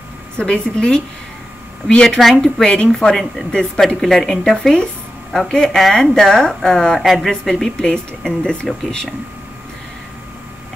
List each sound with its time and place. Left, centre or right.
0.4 s a woman's voice: centre
7.7 s speech: centre